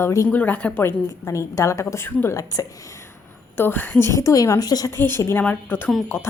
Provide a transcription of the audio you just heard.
রিংগুলো রাখার পরে মানে ডালাটা কত সুন্দর লাগছে। তো যেহেতু এই মানুষটার সাথে সেদিন আমার প্রথম কথা।